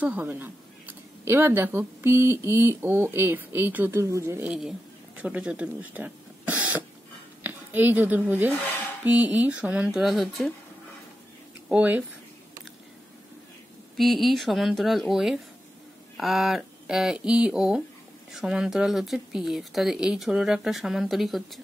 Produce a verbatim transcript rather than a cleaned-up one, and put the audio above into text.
হবে না। এবার দেখো পিইও এফ, এই চতুর্ভুজের, এই যে ছোট চতুর্ভুজটা, এই চতুর্ভুজের পিই সমান্তরাল হচ্ছে ও এফ, পিই সমান্তরাল ও এফ, আর ইও সমান্তরাল হচ্ছে পিএফ। তাহলে এই ছোটটা একটা সামান্তরিক হচ্ছে।